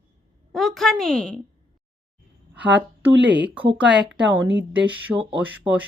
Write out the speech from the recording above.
ওখানে। হাত তুলে খোকা একটা অনির্দেশ্য অস্পষ্ট।